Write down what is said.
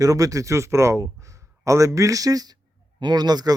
І робити цю справу. Але більшість, можна сказати,